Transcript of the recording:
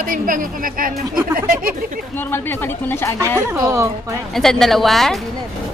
Timbang yung kamag-anak. Normal, pinagpalit mo na siya agad. Oo. And sa dalawa?